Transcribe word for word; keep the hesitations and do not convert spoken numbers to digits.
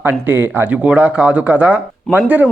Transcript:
అంటే అది కూడా కాదు కదా. మందిరం.